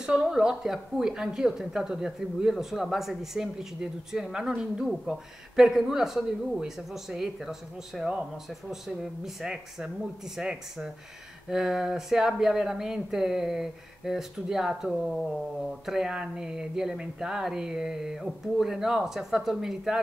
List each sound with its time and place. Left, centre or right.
0.0 s speech: centre